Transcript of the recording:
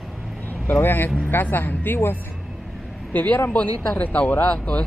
Pero vean estas casas antiguas, que vieran bonitas restauradas todo.